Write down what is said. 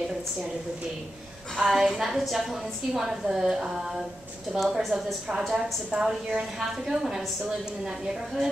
Neighborhood standard would be. I met with Jeff Helminski, one of the developers of this project, about a year and a half ago when I was still living in that neighborhood.